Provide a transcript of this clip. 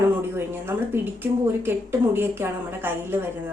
മുടി കൊഴിഞ്ഞത്. നമ്മൾ പിടിക്കുമ്പോൾ ഒരു കെട്ട് മുടിയൊക്കെയാണ് നമ്മുടെ കയ്യിൽ വരുന്നത്.